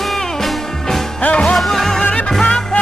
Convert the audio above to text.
And what would it profit?